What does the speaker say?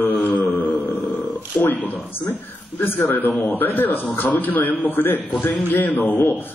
多いことなんですね。ですけれども、大体はその歌舞伎の演目で古典芸能を